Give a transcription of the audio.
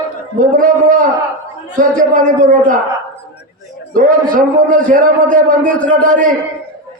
मुबलक व स्वच्छ पाणी पुरवठा. 2, संपूर्ण शहरामध्ये बंदिस्त गटारी.